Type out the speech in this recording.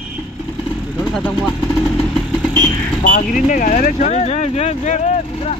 Petrol खत्म हुआ। भाग रही ने अरे।